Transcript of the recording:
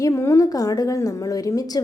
ഈ മൂന്ന് കാർഡുകൾ നമ്മൾ ഒരുമിച്ച്